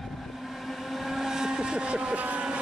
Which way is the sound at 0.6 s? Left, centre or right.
Centre.